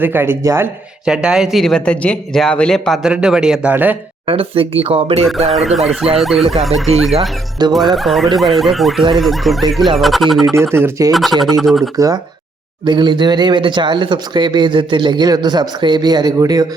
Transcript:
കഴിഞ്ഞാൽ 2025 രാവിലെ 12 മണി എന്നാണ്. നിങ്ങൾക്ക് കോമഡി എന്താണെന്ന് മനസ്സിലായത് നിങ്ങൾ കമൻറ്റ് ചെയ്യുക. ഇതുപോലെ കോമഡി പറയുന്ന കൂട്ടുകാർ നിങ്ങൾക്കുണ്ടെങ്കിൽ അവർക്ക് ഈ വീഡിയോ തീർച്ചയായും ഷെയർ ചെയ്ത് കൊടുക്കുക. നിങ്ങൾ ഇതുവരെയും എന്റെ ചാനൽ സബ്സ്ക്രൈബ് ചെയ്തിട്ടില്ലെങ്കിൽ ഒന്ന് സബ്സ്ക്രൈബ് ചെയ്യാനും കൂടി.